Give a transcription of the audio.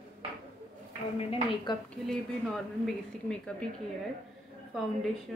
और मैंने मेकअप के लिए भी normal basic makeup ही किया है। फाउंडेशन।